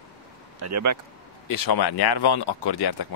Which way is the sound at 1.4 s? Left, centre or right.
Left.